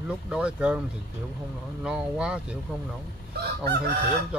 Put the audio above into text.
Lúc đói cơm thì chịu không nổi, no quá chịu không nổi. Ông thân sĩ cho.